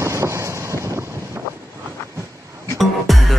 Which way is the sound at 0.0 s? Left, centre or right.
Right.